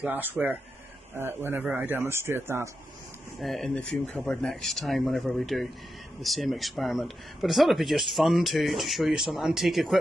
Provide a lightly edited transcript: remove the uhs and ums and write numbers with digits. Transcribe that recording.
Glassware whenever I demonstrate that in the fume cupboard next time, whenever we do the same experiment. But I thought it'd be just fun to show you some antique equipment.